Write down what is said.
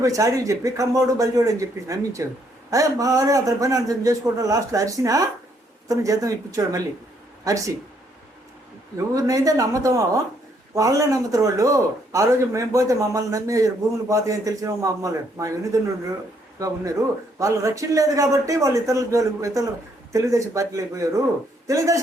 చాడీలు చెప్పి కమ్మోడు బలిజోడు అని చెప్పి నమ్మించారు. అదే మా అతని పని అతను చేసుకుంటారు. లాస్ట్లో అరిసినా అతను జీతం ఇప్పించాడు. మళ్ళీ అరిసి ఎవరినైతే నమ్మతామో వాళ్ళనే నమ్ముతారు వాళ్ళు. ఆ రోజు మేము పోతే మమ్మల్ని నమ్మి భూములు పోతాయని తెలిసిన మమ్మల్ని మా ఎన్నిదండ్రులుగా ఉన్నారు. వాళ్ళు రక్షణ లేదు కాబట్టి వాళ్ళు ఇతరుల తెలుగుదేశం పార్టీలు అయిపోయారు. తెలుగుదేశం.